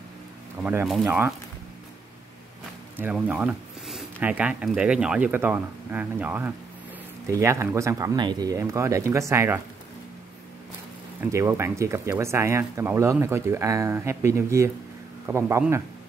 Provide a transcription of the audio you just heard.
Còn ở đây là mẫu nhỏ, đây là mẫu nhỏ nè, hai cái em để cái nhỏ vô cái to nè, nó nhỏ ha. Thì giá thành của sản phẩm này thì em có để trên website rồi, anh chị và các bạn truy cập vào website ha. Cái mẫu lớn này có chữ A Happy New Year, có bong bóng nè.